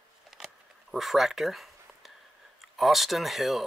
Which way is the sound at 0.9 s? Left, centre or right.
Centre.